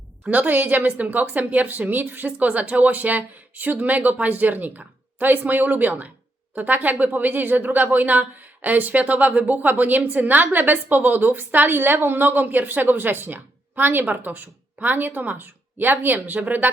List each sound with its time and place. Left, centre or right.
0.3 s a woman's voice: right